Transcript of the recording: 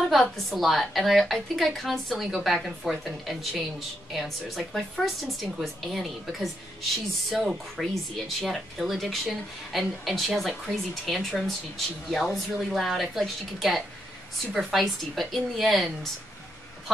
About this a lot, and I think I constantly go back and forth and change answers. Like, my first instinct was Annie, because she's so crazy, and she had a pill addiction, and she has like crazy tantrums. She yells really loud. I feel like she could get super feisty, but in the end,